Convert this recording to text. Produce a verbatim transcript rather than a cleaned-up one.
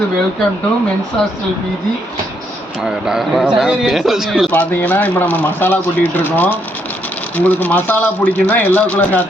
Welcome to men's hostel P G. பார்த்தீங்கன்னா இப்போ நம்ம மசாலா கொட்டிக்கிட்டு இருக்கோம். உங்களுக்கு மசாலா பிடிக்கும்னா yellow colour.